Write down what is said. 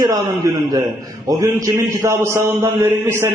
Niranın gününde. O gün kimin kitabı sağından verilmişse.